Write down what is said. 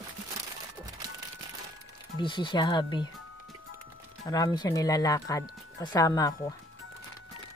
Busy siya, hubby. Marami siya nilalakad. Kasama ko.